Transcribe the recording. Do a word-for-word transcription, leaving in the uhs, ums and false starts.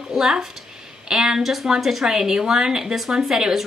left and just want to try a new one. This one said it was